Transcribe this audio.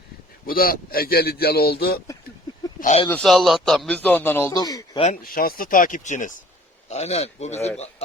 Bu da Ege Lidyalı oldu. Hayırlısı Allah'tan. Biz de ondan olduk. Ben şanslı takipçiniz. Aynen. Bu bizim